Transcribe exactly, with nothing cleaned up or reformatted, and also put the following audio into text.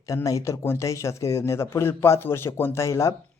त्यांना इतर कोणत्याही शासकीय योजनेचा पुढील पाच वर्षे कोणताही लाभ.